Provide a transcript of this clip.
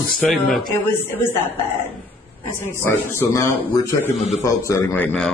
Statement. It was that bad. All right, so now we're checking the default setting right now.